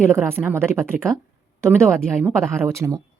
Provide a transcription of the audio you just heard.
రాసిన మొదటి పత్రిక 9వ అధ్యాయము 16వ వచనము.